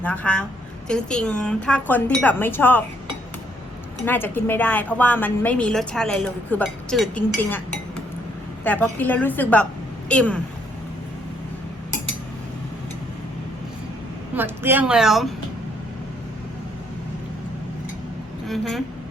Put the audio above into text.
นะคะ จริงๆ ถ้าคนที่แบบไม่ชอบ น่าจะกินไม่ได้ เพราะว่ามันไม่มีรสชาติอะไรเลย คือแบบจืดจริง ๆอะแต่พอกินแล้วรู้สึกแบบอิ่ม หมดเกลี้ยงแล้ว อือฮึ